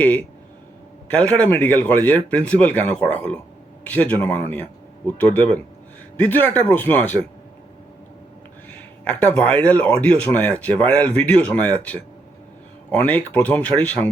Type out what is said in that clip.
Calcutta medical কলেজের principal কেন করা হলো, কিসের জন্য মাননীয়া, উত্তর দেবেন? দ্বিতীয় একটা প্রশ্ন আছে, একটা ভাইরাল অডিও শোনা যাচ্ছে, ভাইরাল ভিডিও শোনা যাচ্ছে, অনেক প্রথম সারির।